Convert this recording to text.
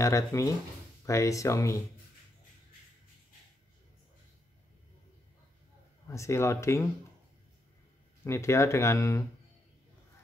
Redmi by Xiaomi. Masih loading. Ini dia dengan.